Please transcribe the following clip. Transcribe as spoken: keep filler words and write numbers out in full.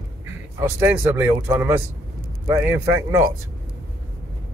Ostensibly autonomous, but in fact not.